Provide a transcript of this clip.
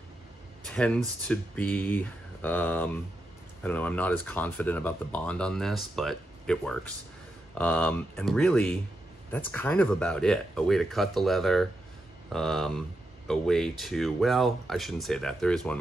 Tends to be, I don't know, I'm not as confident about the bond on this, but it works. And really, that's kind of about it. A way to cut the leather, a way to, well, I shouldn't say that. There is one